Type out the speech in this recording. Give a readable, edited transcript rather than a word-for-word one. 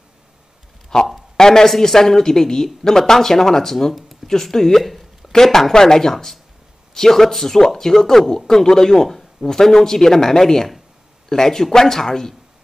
好，MACD 30分钟底背离。那么当前的话呢，只能就是对于该板块来讲，结合指数，结合个股，更多的用5分钟级别的买卖点来去观察而已。